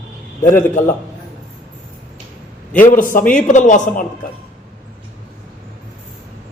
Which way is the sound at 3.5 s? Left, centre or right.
Left.